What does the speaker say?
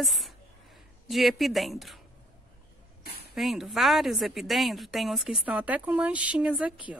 De epidendro. Vendo? Vários epidendros, tem uns que estão até com manchinhas aqui, ó.